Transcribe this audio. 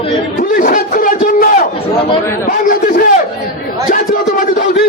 Police করার জন্য বাংলাদেশে জাতীয়তাবাদী দল।